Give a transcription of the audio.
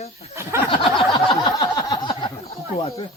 Kuko ate.